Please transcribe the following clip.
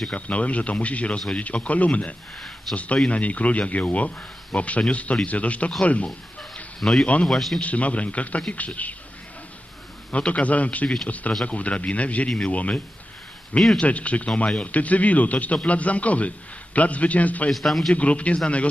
Się kapnąłem, że to musi się rozchodzić o kolumnę, co stoi na niej król Jagiełło, bo przeniósł stolicę do Sztokholmu. No i on właśnie trzyma w rękach taki krzyż. No to kazałem przywieźć od strażaków drabinę, wzięli mi łomy. Milczeć, krzyknął major, ty cywilu, toć to plac zamkowy. Plac Zwycięstwa jest tam, gdzie grób nieznanego.